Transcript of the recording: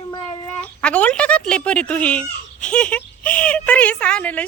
अगं, उलट घातले परी तू ही. तर हे सानूला.